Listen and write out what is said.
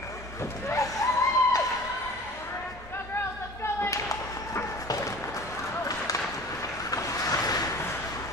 Go girls, let's go ladies.